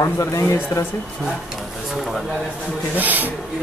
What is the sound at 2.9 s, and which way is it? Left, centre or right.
Speech, right.